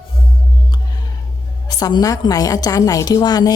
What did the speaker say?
สำนักไหนอาจารย์ไหนที่ว่าแน่